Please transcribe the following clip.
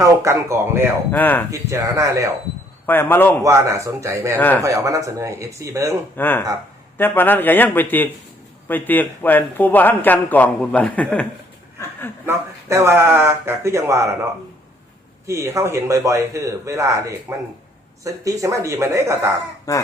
เฮากลั่นกรองแล้ว พิจารณาแล้ว ค่อยเอามาลง ว่าน่าสนใจแม่น ค่อยเอามานำเสนอให้ FC เบิ่ง ครับ แต่ปานนั้นก็ยังไปถืกผู้บ่ทันกลั่นกรองพุ้นบัด เนาะ แต่ว่าก็คือยังว่าล่ะเนาะ ที่เฮาเห็นบ่อยๆ คือเวลาเลขมันสถิติสิมาดีปานใดก็ตาม